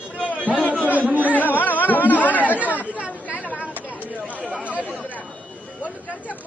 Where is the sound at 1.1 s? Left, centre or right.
Right.